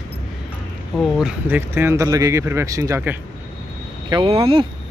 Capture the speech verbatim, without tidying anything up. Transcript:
और देखते हैं अंदर लगेगी फिर वैक्सीन जाके। क्या हुआ मामू?